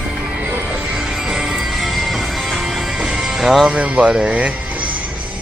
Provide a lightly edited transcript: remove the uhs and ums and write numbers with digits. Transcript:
ラーメンバレー。